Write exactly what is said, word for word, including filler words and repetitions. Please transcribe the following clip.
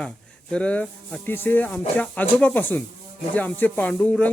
तर अतिशय आमच्या आजोबापासून, म्हणजे आमचे पांडुरंग.